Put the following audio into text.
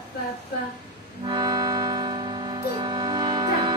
Pa, pa.